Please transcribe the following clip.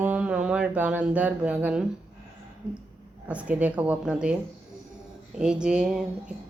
আমার বারান্দার বাগান আজকে দেখাবো আপনাদের। এই যে।